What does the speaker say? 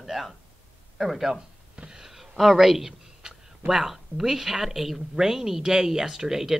Down. There we go. Alrighty. Wow, we had a rainy day yesterday, didn't